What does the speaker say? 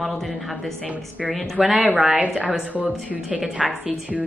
Model didn't have the same experience. When I arrived, I was told to take a taxi to